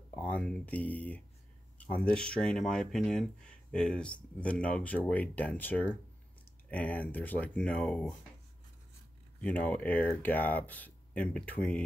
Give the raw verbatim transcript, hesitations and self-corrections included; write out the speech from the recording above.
On the on this strain, in my opinion, is the nugs are way denser and there's like no, you know, air gaps in between.